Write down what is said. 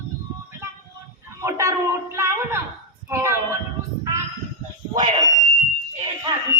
પેલા મોટા મોટા રોટલા આવે ને, એના ઉપર પેલું શાક હોય ને, એ ખાધું.